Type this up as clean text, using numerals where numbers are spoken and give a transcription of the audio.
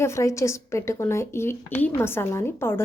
Fry చేసి పెట్టుకున్న ఈ మసాలాని పౌడర్.